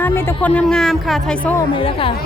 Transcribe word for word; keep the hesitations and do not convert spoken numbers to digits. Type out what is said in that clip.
มีแต่คนงามๆค่ะไทโซ่มาแล้วค่ะ